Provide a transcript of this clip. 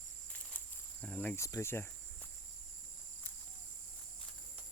Nag-spray siya.